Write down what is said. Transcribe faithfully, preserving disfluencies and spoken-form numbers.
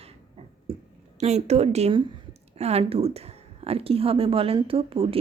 এই তো ডিম আর দুধ, আর কি হবে বলেন তো? পুডিং।